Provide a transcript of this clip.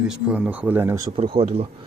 2,5 хвилини все проходило.